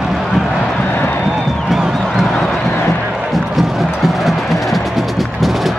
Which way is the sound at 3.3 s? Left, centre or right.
Centre.